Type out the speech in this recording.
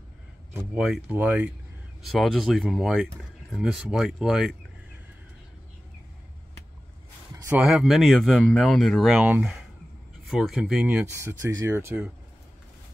The white light. So I'll just leave them white, and this white light. So I have many of them mounted around for convenience. It's easier to